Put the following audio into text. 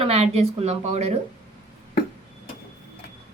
మనం యాడ్ చేసుకుందాం పౌడరు.